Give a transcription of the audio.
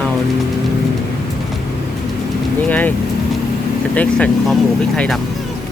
เอา นี่ไง สเต็กสันคอหมูพริกไทยดำ